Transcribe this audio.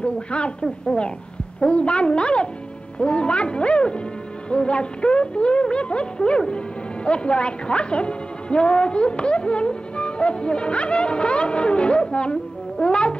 We have to fear. He's a menace. He's a brute. He will scoop you with his snoot. If you're cautious, you'll defeat him. If you ever chance to meet him, make